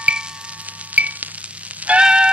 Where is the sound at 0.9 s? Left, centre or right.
Right.